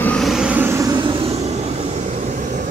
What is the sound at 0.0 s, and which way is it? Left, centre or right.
Vehicle, centre.